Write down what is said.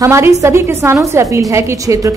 हमारी सभी किसानों से अपील है कि क्षेत्र।